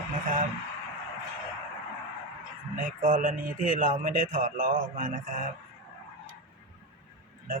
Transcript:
นะครับ ในกรณีที่เราไม่ได้ถอดล้อออกมานะครับ แล้ว